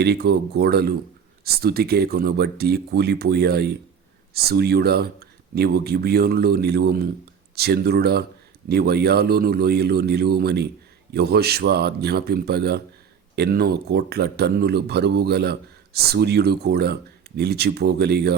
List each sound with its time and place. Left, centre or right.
0.0 s speech: right